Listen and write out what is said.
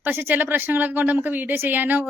പക്ഷെ ചില പ്രശ്നങ്ങളൊക്കെ കൊണ്ട് നമുക്ക് വീഡിയോ ചെയ്യാനോ